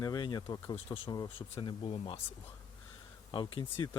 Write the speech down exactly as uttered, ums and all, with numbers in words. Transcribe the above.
Не виняток, лише то, що, щоб це не було масово. А в кінці.